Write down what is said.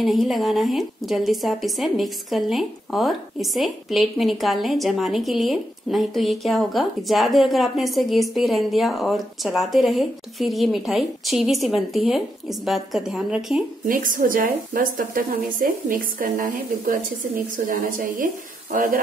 नहीं लगाना है। जल्दी से आप इसे मिक्स कर लें और इसे प्लेट में निकाल लें जमाने के लिए, नहीं तो ये क्या होगा, ज्यादा देर अगर आपने इसे गैस पे रहने दिया और चलाते रहे तो फिर ये मिठाई चीवी सी बनती है। इस बात का ध्यान रखें। मिक्स हो जाए बस, तब तक हमें इसे मिक्स करना है, बिल्कुल अच्छे से मिक्स हो जाना चाहिए। और अगर